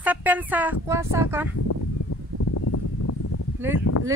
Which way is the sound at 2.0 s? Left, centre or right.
Left.